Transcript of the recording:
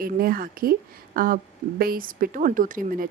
ಎಣ್ಣೆ ಹಾಕಿ ಬೇಯಿಸ್ಬಿಟ್ಟು ಒಂದು 2-3 ಮಿನಿಟ್ಸ್.